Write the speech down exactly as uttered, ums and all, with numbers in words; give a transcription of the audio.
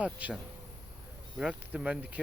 Atacaksın? Bırak dedim, ben dikerim.